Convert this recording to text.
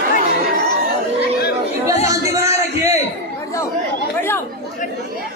कृपया शांति बनाए रखिए।